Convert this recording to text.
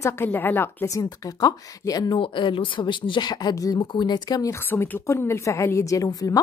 تقل على 30 دقيقة، لأنه الوصفة باش تنجح هاد المكونات كاملين خصهم يطلقوا لنا الفعالية ديالهم في الماء.